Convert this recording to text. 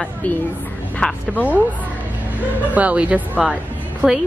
These pasta bowls. Well, we just bought plates.